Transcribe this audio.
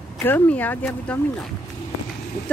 Caminhada e abdominal. Então,